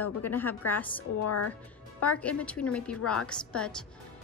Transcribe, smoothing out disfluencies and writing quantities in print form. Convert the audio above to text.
So we're gonna have grass or bark in between, or maybe rocks, but